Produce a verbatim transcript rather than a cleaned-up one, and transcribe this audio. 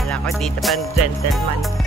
Wala ko dito pa gentleman.